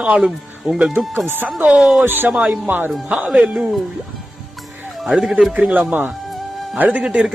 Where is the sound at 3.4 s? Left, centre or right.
Centre.